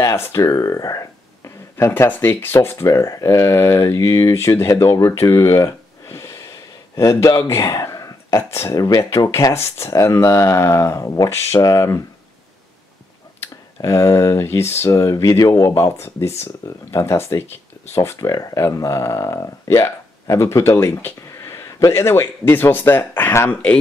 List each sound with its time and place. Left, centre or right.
0.0 s speech: left
1.8 s speech: left
6.0 s a sound: left
7.0 s speech: left
8.7 s speech: left
9.5 s speech: left
11.6 s speech: left
13.7 s speech: left
14.9 s speech: left
18.3 s speech: left; by 23.8 s centre